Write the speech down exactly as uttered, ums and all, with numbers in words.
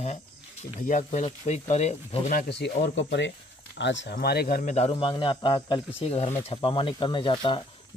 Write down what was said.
है कि भैया कोई कोई करे, भोगना किसी और को पड़े। आज हमारे घर में दारू मांगने आता है, कल किसी के घर में छापामारी करने जाता है।